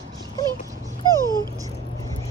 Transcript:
Come here. Great.